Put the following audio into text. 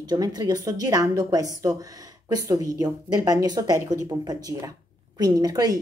Mentre io sto girando questo video del bagno esoterico di Pombagira. Quindi mercoledì.